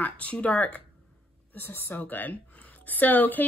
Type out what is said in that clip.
Not too dark. This is so good. So